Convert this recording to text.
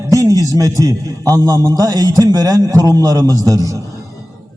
Din hizmeti anlamında eğitim veren kurumlarımızdır.